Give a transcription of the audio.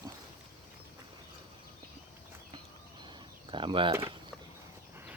ถามว่า